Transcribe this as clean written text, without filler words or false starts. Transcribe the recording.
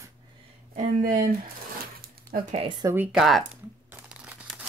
And then, okay, so we got